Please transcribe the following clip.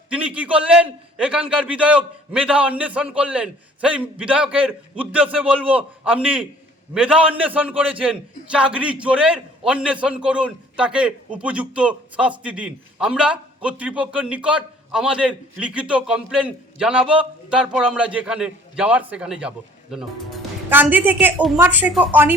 তিনি কি করলেন? এখানকার বিধায়ক মেধা অন্বেষণ করলেন। সেই বিধায়কের উদ্দেশ্যে বলবো, আপনি মেধা অন্বেষণ করেছেন, চাকরি চোরের অন্বেষণ করুন, তাকে উপযুক্ত শাস্তি দিন। আমরা কর্তৃপক্ষের নিকট আমাদের লিখিত কমপ্লেন জানাবো, তারপর আমরা যেখানে যাওয়ার সেখানে যাব। ধন্যবাদ। কান্দি থেকে উম্মার শেখ ও অনি।